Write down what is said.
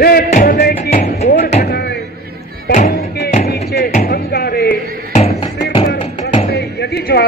प्रलय की घोर घटाएं, पाँव के नीचे अंगारे, सिर पर बरसे यदि ज्वाला।